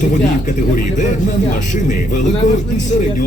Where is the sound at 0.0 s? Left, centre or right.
Left.